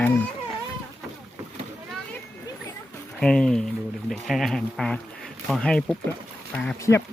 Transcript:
ให้ดูเด็กๆให้อาหารปลาพอให้ปุ๊บแล้วปลาเพียบ